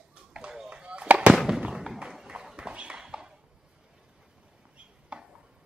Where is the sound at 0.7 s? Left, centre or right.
Right.